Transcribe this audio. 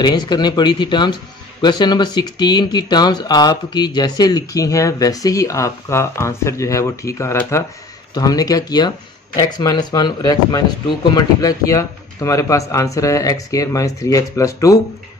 Arrange करनी पड़ी थी terms. Question number 16 की टर्म्स आपकी जैसे लिखी हैं वैसे ही आपका आंसर जो है वो ठीक आ रहा था। तो हमने क्या किया, x minus 1 और x minus 2 को मल्टीप्लाई किया तो हमारे पास आंसर है x square minus 3x plus 2।